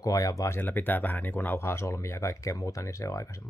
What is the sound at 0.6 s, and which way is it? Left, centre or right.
Speech, left.